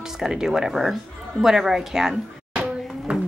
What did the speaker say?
Just got to do whatever I can. Good